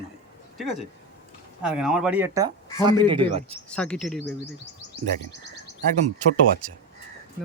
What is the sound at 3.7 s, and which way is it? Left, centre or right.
Speech, centre.